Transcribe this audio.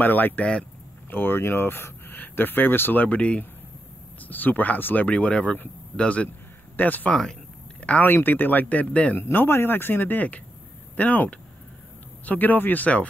Might have liked that, or, you know, if their favorite celebrity, super hot celebrity, whatever, does it, that's fine. I don't even think they like that then. Nobody likes seeing a dick. They don't. So get over yourself.